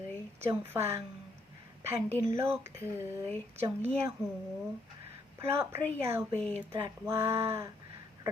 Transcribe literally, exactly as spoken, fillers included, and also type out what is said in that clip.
ยจงฟัง แผ่นดินโลกเอ๋ยจงเงี่ยหู เพราะพระยาเวห์ตรัสว่า